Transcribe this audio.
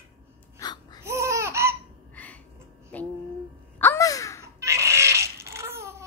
땡. 엄마!